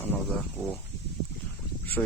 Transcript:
Воно, да, о. Що.